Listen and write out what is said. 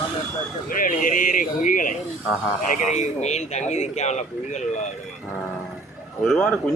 ഇവിടെയാണ് ചെറിയ ചെറിയ കുഴികളെ, ഇടയ്ക്കിടയ്ക്ക് മീൻ തങ്ങി നിൽക്കാനുള്ള കുഴികളുള്ള. ഒരുപാട്.